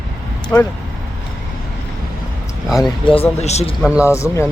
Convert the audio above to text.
Öyle. Yani birazdan da işe gitmem lazım. Yani.